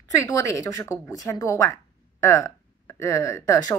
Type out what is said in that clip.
最多的也就是个5000多万，的收。